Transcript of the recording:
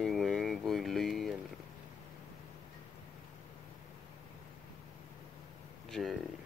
Nguyễn Vui Lee and Jerry.